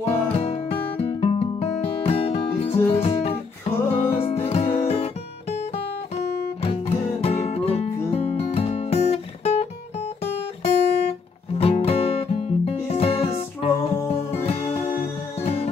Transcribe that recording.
Why? It's just because they can't be broken. It's a strong.